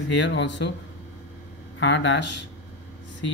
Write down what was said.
Here also R dash C.